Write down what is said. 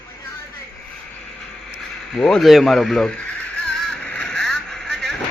બહુ જોયો મારો બ્લોગ.